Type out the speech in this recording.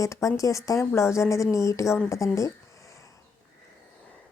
చేతి పని చేస్తేనే బ్లౌజ్ అనేది నీట్గా ఉంటుందండి.